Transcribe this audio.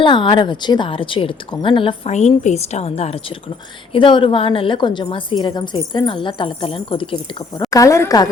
நல்லா ஆற வச்சு இதை அரைச்சி எடுத்துக்கோங்க. நல்லா ஃபைன் பேஸ்ட்டாக வந்து அரைச்சிருக்கணும். இதை ஒரு வாணலில் கொஞ்சமாக சீரகம் சேர்த்து நல்லா தள தளன்னு கொதிக்க விட்டுக்க போகிறோம். கலருக்காக.